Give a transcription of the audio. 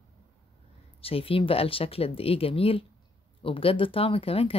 شايفين بقى الشكل قد إيه جميل، وبجد الطعم كمان كان.